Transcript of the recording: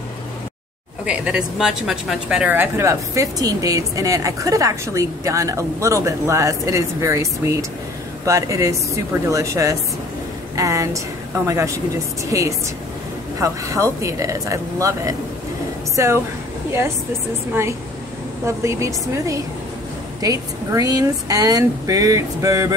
Okay, that is much, much, much better. I put about 15 dates in it. I could have actually done a little bit less. It is very sweet, but it is super delicious. And oh my gosh, you can just taste how healthy it is. I love it. So yes, this is my lovely beet smoothie. Dates, greens, and beets, baby.